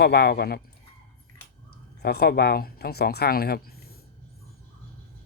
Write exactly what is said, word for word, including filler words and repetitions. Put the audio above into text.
ครอบวาล์วก่อนครับ ฝาครอบวาล์วทั้งสองข้างเลยครับ